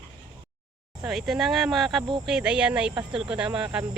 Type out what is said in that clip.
So ito na nga mga kabukid, ayan, naipastol ko na ang mga kambing.